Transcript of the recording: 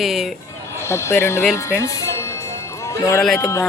32,000 friends. దూడలు అయితే బాగున్నాయి.